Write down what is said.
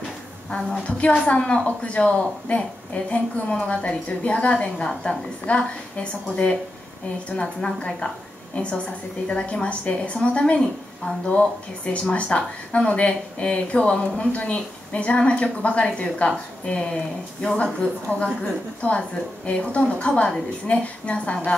常盤さんの屋上で、天空物語というビアガーデンがあったんですが、そこで、ひと夏何回か演奏させていただきまして、そのためにバンドを結成しました。なので、今日はもう本当にメジャーな曲ばかりというか、洋楽、邦楽問わず、ほとんどカバーでですね、皆さんが。